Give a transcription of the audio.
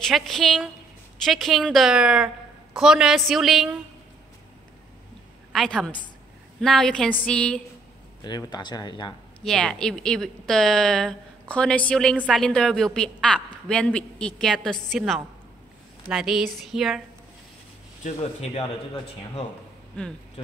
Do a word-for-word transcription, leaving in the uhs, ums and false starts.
Checking, checking the corner sealing items. Now you can see, 这会打下来压。 Yeah, if, if the corner sealing cylinder will be up when we it get the signal, like this here. 这个贴标的这个前后，嗯。就。